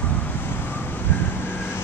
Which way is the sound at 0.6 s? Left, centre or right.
Left.